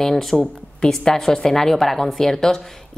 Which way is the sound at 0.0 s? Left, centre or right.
Centre.